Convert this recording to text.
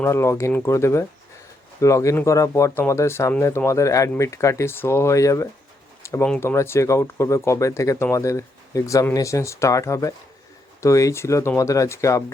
তোমরা log in করে দেবে। লগ ইন করার পর তোমাদের সামনে তোমাদের অ্যাডমিট কার্ডটি শো হয়ে যাবে এবং তোমরা চেক আউট করবে কবে থেকে তোমাদের এক্সামিনেশন স্টার্ট হবে। তো এই ছিল তোমাদের আজকে আপডেট।